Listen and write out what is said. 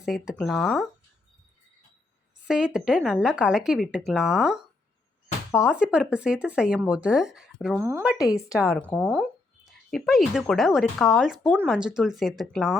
சேர்த்துக்கலாம். சேர்த்துட்டு நல்லா கலக்கி விட்டுக்கலாம். பாசிப்பருப்பு சேர்த்து செய்யும்போது ரொம்ப டேஸ்ட்டாக இருக்கும். இப்போ இது கூட ஒரு 1/4 ஸ்பூன் மஞ்சத்தூள் சேர்த்துக்கலாம்.